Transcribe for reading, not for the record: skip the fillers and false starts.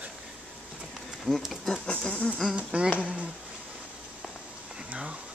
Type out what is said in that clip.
No.